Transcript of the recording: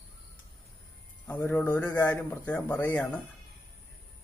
അവരോടൊരു കാര്യം പ്രത്യേകം പറയുകയാണ്.